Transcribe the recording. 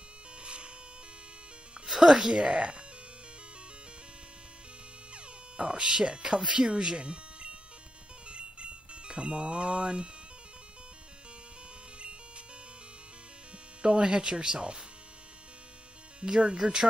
Fuck yeah! Oh shit, confusion. Come on. Don't hit yourself. You're trying.